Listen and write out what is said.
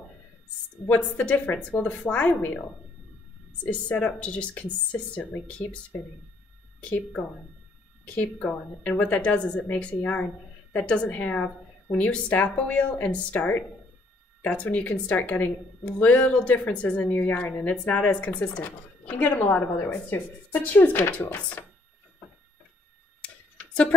What's the difference? Well, the flywheel is set up to just consistently keep spinning, keep going, keep going. And what that does is it makes a yarn that doesn't have, when you stop a wheel and start, that's when you can start getting little differences in your yarn, and it's not as consistent. You can get them a lot of other ways too, but choose good tools. So